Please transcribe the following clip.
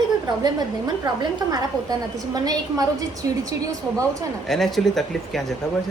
કોઈ પ્રોબ્લેમ જ નહીં. મને પ્રોબ્લેમ તો મારા પોતાનાથી છે. મને એક મારો જે ચીડચીડિયો સ્વભાવ છે ને. એને એકચ્યુઅલી તકલીફ ક્યાં છે ખબર છે?